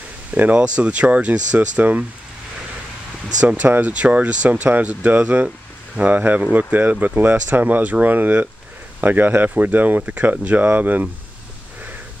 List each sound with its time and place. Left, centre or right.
0.3 s speech: right
3.6 s speech: right
3.9 s speech: right